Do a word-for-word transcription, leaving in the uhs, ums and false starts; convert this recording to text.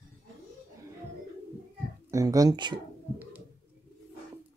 Engancho.